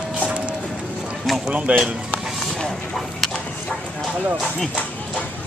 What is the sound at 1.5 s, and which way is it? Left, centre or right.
Speech, right.